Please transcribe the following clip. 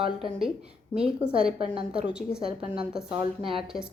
Salt అండి, మీకు సరిపడినంత, రుచికి సరిపడినంత సాల్ట్ని యాడ్ చేసుకో.